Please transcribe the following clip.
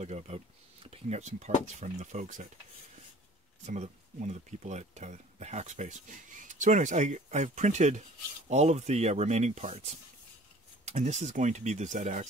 Ago about picking up some parts from the folks at one of the people at the Hackspace. So anyways, I've printed all of the remaining parts, and this is going to be the ZX.